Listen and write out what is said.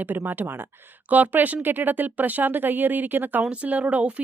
പെരുമാറ്റമാണ്. Corporation കെട്ടിടത്തിൽ പ്രശാന്ത് കയ്യേറിയിരിക്കുന്ന കൌൺസിലറുടെ.